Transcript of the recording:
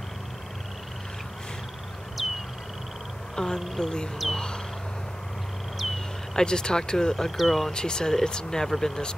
Unbelievable. I just talked to a girl and she said it's never been this